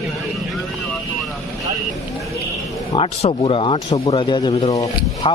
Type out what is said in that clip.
800 પૂરા, 800 પૂરા થયા છે મિત્રો.